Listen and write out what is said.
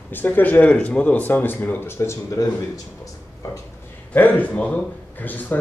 I šta kaže average model? 18 minuta, šta ćemo da radimo, vidjet ćemo posle. Ok. Average model kaže sledeće.